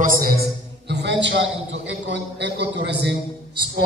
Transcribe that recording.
Process to venture into ecotourism, sport.